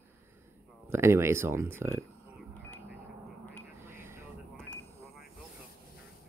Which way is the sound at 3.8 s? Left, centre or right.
Centre.